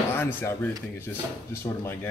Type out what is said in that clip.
Honestly, I really think it's just sort of my game.